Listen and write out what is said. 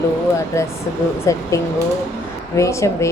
ఆ dress setting, వేషం.